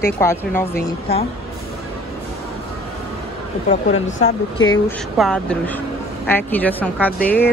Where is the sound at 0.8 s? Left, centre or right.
Centre.